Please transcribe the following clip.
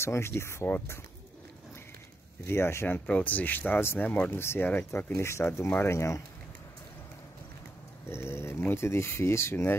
De foto viajando para outros estados, né? Moro no Ceará e estou aqui no estado do Maranhão. É muito difícil, né?